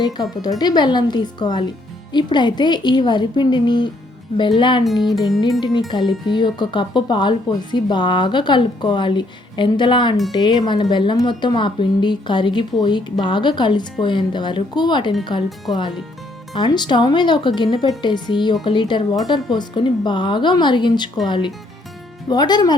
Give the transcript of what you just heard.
కప్పుతోటి బెల్లం తీసుకోవాలి. ఇప్పుడైతే ఈ వరిపిండిని బెల్లాన్ని రెండింటిని కలిపి ఒక కప్పు పాలు పోసి బాగా కలుపుకోవాలి. ఎంతలా అంటే మన బెల్లం మొత్తం ఆ పిండి కరిగిపోయి బాగా కలిసిపోయేంత వరకు వాటిని కలుపుకోవాలి. అండ్ స్టవ్ మీద ఒక గిన్నె పెట్టేసి 1 లీటర్ వాటర్ పోసుకొని బాగా మరిగించుకోవాలి. వాటర్.